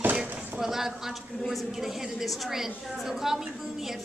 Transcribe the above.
Year for a lot of entrepreneurs who get ahead of this trend. So call me Bunmi at